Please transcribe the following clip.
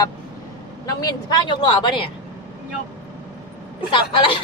น้องมินพายกหล่อปะเนี่ย ยก สับอะไร